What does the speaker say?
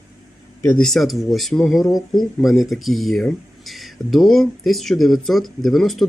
58 року, в мене такі є, до 1992.